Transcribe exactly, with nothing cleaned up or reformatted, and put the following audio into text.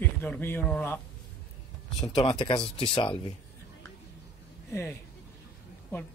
Che dormivano là. Sono tornati a casa tutti salvi. Eh,